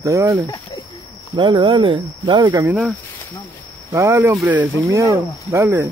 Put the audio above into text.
Dale, dale, dale, dale, camina. Dale, hombre, sin miedo, dale.